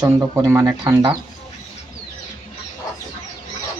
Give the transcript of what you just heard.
প্রচণ্ড পরিমাণে ঠান্ডা।